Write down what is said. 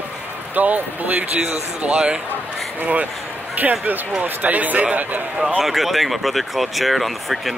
Don't believe Jesus is a liar. What? Campus World Stadium. No, good thing my brother called Jared on the freaking.